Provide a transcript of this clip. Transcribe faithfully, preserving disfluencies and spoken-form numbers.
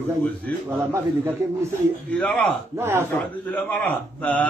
Wala n b'a fɛ nin ka kɛ minisiri ye. Il ara. N'a y'a sɔrɔ. إلى ما راها.